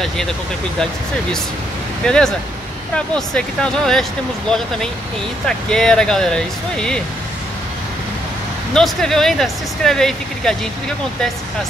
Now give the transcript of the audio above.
Agenda com tranquilidade do seu serviço. Beleza? Para você que está na Zona Leste, temos loja também em Itaquera, galera. É isso aí. Não se inscreveu ainda? Se inscreve aí, fique ligadinho em tudo que acontece.